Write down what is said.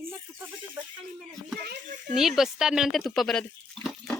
ನೀರು ಬಸ್ತಾದ್ಮೇಲಂತೆ ತುಪ್ಪ ಬರೋದು.